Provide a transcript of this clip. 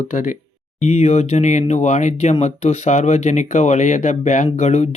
ಈ ಯೋಜನೆಯನ್ನು ವಾಣಿಜ್ಯ ಮತ್ತು ಸಾರ್ವಜನಿಕ ವಲಯದ ಬ್ಯಾಂಕ್ಗಳು.